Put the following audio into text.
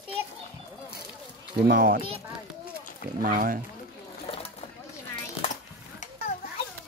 វាមកអត់មកហើយ។